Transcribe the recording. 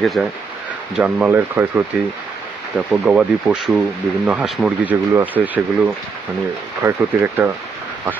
যায়, জানমালের ক্ষয়ক্ষতি, তারপর গবাদি পশু, বিভিন্ন হাঁস মুরগি যেগুলো আছে সেগুলো মানে ক্ষয়ক্ষতির একটা।